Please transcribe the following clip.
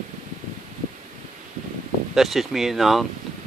This is me and Ann.